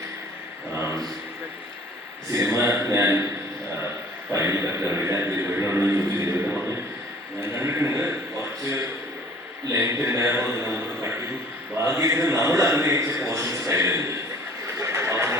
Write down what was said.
Cinema ഞാൻ final cut കണ്ടില്ല. ദിലീപേട്ടനോട് ഞാൻ ചോദിച്ചു. ദിലീപേട്ടൻ പറഞ്ഞു, ഞാൻ കണ്ടിട്ടുണ്ട്, കുറച്ച് ലെങ്ത് ഉണ്ടായിരുന്നു, അത് നമുക്ക് കട്ട് ചെയ്തു. ഭാഗ്യത്തിന് നമ്മൾ അഭിനയിച്ച പോർഷൻസ് കയ്യിലുണ്ട്. അപ്പോൾ.